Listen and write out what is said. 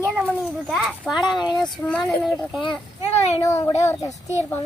என்ன பண்ணிட்டு இருக்க? வாடா நவீன, சும்மா நின்றுகிட்டு இருக்கேன். என்னடா நவீன, உன் கூட ஒருத்தன் சுத்தி இருப்பான்.